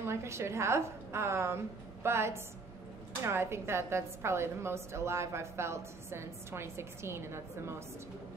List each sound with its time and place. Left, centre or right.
0.0 s a woman's voice: right